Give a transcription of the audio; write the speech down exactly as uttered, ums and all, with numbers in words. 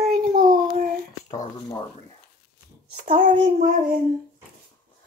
Anymore. Starving Marvin. Starving Marvin.